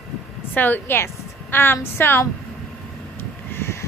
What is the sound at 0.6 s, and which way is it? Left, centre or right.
A woman's voice, left.